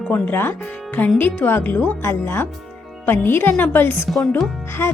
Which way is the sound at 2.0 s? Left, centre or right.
Left.